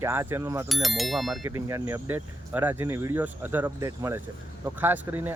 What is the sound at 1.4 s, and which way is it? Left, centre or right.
Speech, centre.